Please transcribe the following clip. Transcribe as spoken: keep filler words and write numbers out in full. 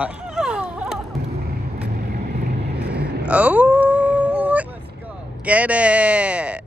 Oh, get it.